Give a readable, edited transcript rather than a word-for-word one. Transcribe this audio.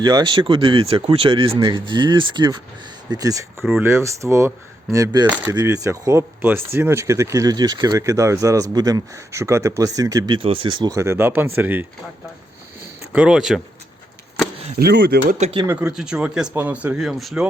Ящику, дивіться, куча різних дисків, якесь королевство небеске. Дивіться, хоп, пластиночки такі людішки викидають. Зараз будемо шукати пластинки Бітлз і слухати, да, пан Сергій? Так. Коротше, люди, от такі ми круті чуваки з паном Сергієм Шльом.